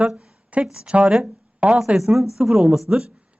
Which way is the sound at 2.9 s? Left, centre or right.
Right.